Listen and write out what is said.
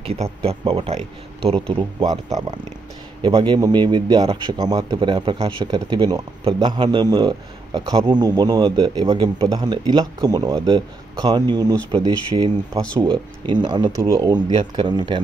තත්ත්වයක් බවටයි තොරතුරු වාර්තා වන්නේ. ඒ වගේම මේ වෙද්දී ආරක්ෂක අමාත්‍යවරයා ප්‍රකාශ කර තිබෙනවා ප්‍රධානම කරුණු මොනවද, ඒ වගේම ප්‍රධාන ඉලක්ක මොනවද කාන් යූනුස් ප්‍රදේශයෙන් පසුව ඉන් අනතුරුව ඔවුන් දියත් කරන්නට යන.